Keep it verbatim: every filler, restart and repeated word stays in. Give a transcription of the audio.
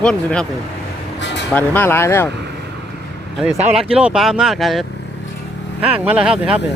คนอยู่นะครับนี่ บาดนี้มาหลายแล้ว อันนี้เสาหลักกิโลปลาอำนาจกัน ห้างมาแล้วครับนี่ครับนี่